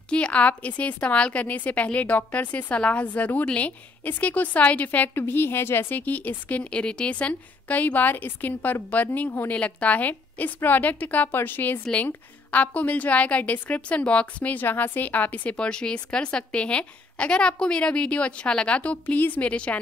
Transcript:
कि आप इसे इस्तेमाल करने से पहले डॉक्टर से सलाह ज़रूर लें। इसके कुछ साइड इफ़ेक्ट भी हैं, जैसे कि स्किन इरिटेशन, कई बार स्किन पर बर्निंग होने लगता है। इस प्रोडक्ट का परचेज लिंक आपको मिल जाएगा डिस्क्रिप्शन बॉक्स में, जहां से आप इसे परचेज कर सकते हैं। अगर आपको मेरा वीडियो अच्छा लगा तो प्लीज़ मेरे चैनल